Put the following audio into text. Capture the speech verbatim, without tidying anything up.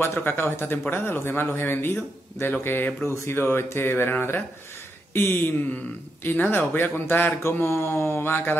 Cuatro cacaos esta temporada, los demás los he vendido de lo que he producido este verano atrás. Y, y nada, os voy a contar cómo va cada